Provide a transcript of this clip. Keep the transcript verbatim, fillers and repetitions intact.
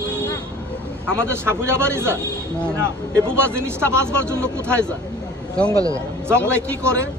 আমাদের সাপুরা বাড়ি যায়? এই বোবা জিনিসটা বাঁচবার জন্য কোথায় যায়? জঙ্গলে যায়। জঙ্গলে কি করে?